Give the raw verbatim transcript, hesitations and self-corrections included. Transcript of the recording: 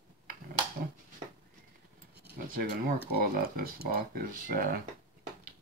That's cool. What's even more cool about this lock is uh,